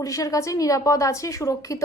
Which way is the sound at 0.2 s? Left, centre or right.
Left.